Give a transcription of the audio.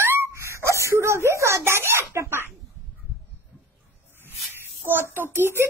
ও সুরভি সর্দারি একটা পান। কত কি যে।